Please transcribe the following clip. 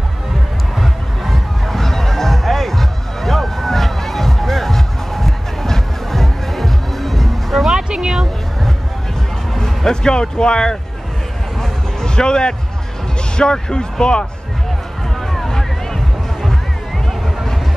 Hey, yo, come here. We're watching you. Let's go, Dwyer. Show that shark who's boss.